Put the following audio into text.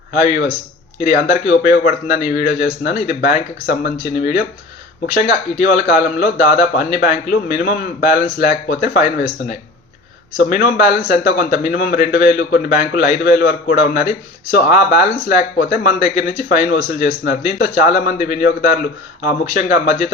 Hi viewers, ఇది అందరికీ ఉపయోగపడుతుందని ఈ వీడియో చేస్తున్నాను. ఇది బ్యాంకుకి సంబంధించిన వీడియో. ముఖ్యంగా ఇటీవల కాలంలో దాదాపు అన్ని బ్యాంకులు మినిమం బ్యాలెన్స్ లేకపోతే ఫైన్ వేస్తున్నాయి. So minimum balance ఎంతో కొంత, మినిమం 2000, కొన్ని బ్యాంకులు 5000 వరకు కూడా ఉన్నది. సో ఆ బ్యాలెన్స్ లేకపోతే మన దగ్గర నుంచి ఫైన్ వసూలు చేస్తున్నారు. దీంతో చాలామంది వినియోగదారులు, ముఖ్యంగా మధ్య